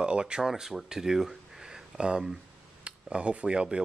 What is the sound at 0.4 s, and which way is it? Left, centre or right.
Speech, centre.